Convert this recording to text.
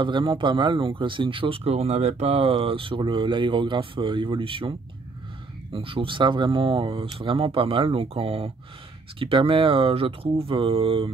Vraiment pas mal, donc c'est une chose qu'on n'avait pas sur l'aérographe Evolution. Donc je trouve ça vraiment pas mal. Donc ce qui permet, je trouve,